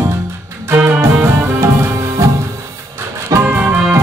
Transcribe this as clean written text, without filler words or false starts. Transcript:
(no speech)